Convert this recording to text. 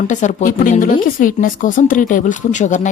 సరిపోతుంది. ఇప్పుడు ఇందులోకి స్వీట్నెస్ కోసం 3 table spoon sugar.